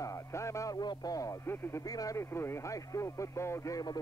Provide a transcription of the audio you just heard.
Timeout will pause. This is the B93 High School football game of the